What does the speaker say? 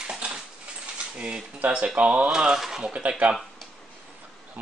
Thì chúng ta sẽ có một cái tay cầm.